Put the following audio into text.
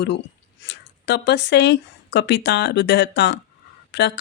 तपस्ये कपिता हृदयता.